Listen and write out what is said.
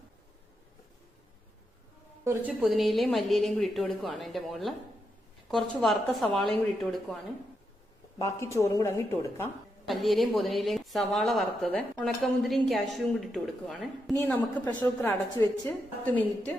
കുറച്ച് പുതിനയിലയും മല്ലിയിലയും കൂടി ഇട്ട് കൊടുക്കുവാണ്. അതിന്റെ മുകളിൽ കുറച്ച് വറുത്ത സവാളയും കൂടി ഇട്ട് കൊടുക്കുവാണ്. ബാക്കി ചോറും കൂടെ അങ്ങ് ഇട്ട് കൊടുക്കാം. മല്ലിയിലയും പുതിനയിലയും സവാള വറുത്തത്, ഉണക്കമുന്തിരിയും കാഷ്യൂവും കൂടി ഇട്ട് കൊടുക്കുവാണ്. ഇനി നമുക്ക് പ്രഷർ കുക്കർ അടച്ചു വെച്ച് 10 മിനിറ്റ്.